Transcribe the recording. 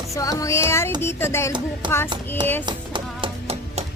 So, ang mangyayari dito dahil bukas is